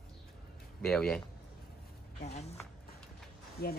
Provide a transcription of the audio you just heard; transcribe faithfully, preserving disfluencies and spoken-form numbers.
Bèo vậy? Dạ. Giờ.